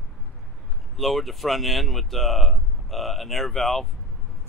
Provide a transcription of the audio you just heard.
Lowered the front end with an air valve.